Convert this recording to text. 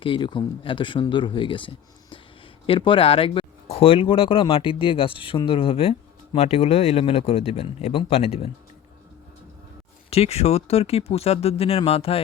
এইরকম এত সুন্দর হয়ে গেছে। এরপরে আরেকবার খৈল গুঁড়া করা মাটি দিয়ে গাছটা সুন্দরভাবে মাটিগুলো এলোমেলো করে দিবেন এবং পানি দিবেন। ঠিক 70 কি 75 দিনের মাথায়।